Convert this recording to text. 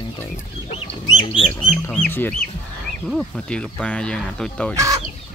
ទៅចំណីលក្ខណៈធម្មជាតិអូមកទីកប៉ាយើងអាតូចតូច។